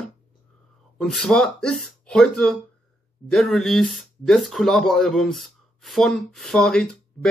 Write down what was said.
Und zwar ist heute der Release des Collabo-Albums von Farid.